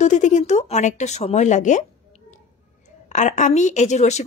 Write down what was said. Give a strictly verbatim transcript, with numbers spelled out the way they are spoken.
দিতে কিন্তু অনেকটা সময় লাগে। আর আমি এই যে রসি।